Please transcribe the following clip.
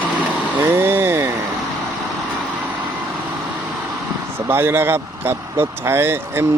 นี่ สบายอยู่แล้วครับกับรถไถ